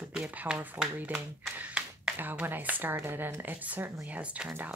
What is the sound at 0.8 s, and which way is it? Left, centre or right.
Speech, right.